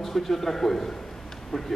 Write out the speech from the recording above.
Discutir outra coisa. Por quê?